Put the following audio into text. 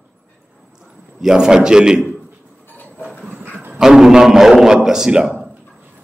Yafa jɛlen. An donna maa o maa gasi la.